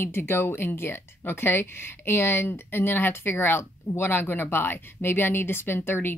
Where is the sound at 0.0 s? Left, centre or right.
Left.